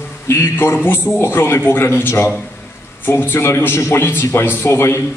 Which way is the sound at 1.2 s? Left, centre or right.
Left.